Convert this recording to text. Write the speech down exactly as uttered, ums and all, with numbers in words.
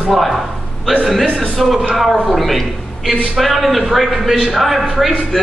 Life. Listen, this is so powerful to me. It's found in the Great Commission. I have preached this.